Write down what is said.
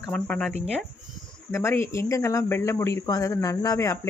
Comment பண்ணாதீங்க. இந்த மாதிரி எங்கெங்கெல்லாம் வெள்ளை முடி இருக்கோ அதாவது நல்லாவே அப்ளை.